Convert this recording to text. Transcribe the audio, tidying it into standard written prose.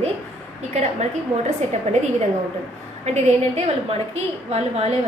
ఇక్కడ మనకి motor setup అనేది ఈ విధంగా ఉంటుంది. అంటే ఇది ఏంటంటే వాళ్ళు మనకి వాళ్ళే.